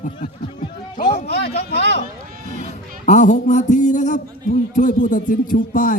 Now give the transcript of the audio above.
ชงพอชงพอ เอา6 นาทีนะครับผู้ช่วยผู้ตัดสินชูป้าย